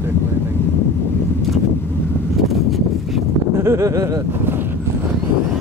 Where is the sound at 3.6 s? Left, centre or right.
Right.